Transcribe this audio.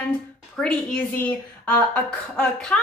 Pretty easy. A